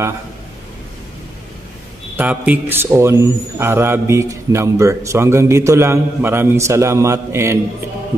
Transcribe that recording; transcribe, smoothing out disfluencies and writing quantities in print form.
Topics on Arabic number. So hanggang dito lang. Maraming salamat and